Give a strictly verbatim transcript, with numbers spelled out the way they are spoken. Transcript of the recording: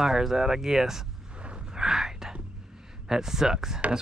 Pliers out, I guess. All right. That sucks. That's